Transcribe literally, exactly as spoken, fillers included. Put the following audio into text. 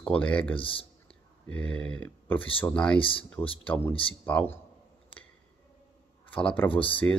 Colegas é, profissionais do Hospital Municipal, falar para vocês.